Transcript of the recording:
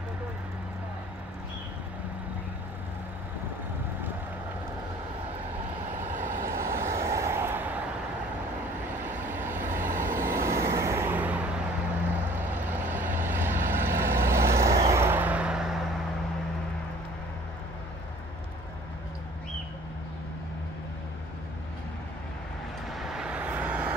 (no speech)